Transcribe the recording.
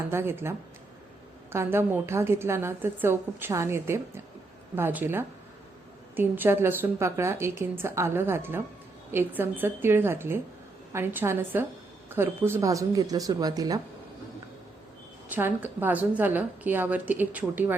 कांदा घेतला. कांदा मोठा घेतला ना तर चव खूप छान येते भाजीला. 3-4 लसूण पाकळ्या, 1 इंच आलं घातलं, 1 चमचा तीळ घातले आणि छान असं खरपूस भाजून घेतलं. सुरुवातीला छान भाजून झालं की यावरती एक छोटी वाटी.